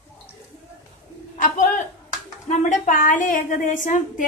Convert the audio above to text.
അപ്പോൾ നമ്മുടെ പാല് ഏകദേശം